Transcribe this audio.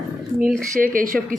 Milkshake এইসব কিছু।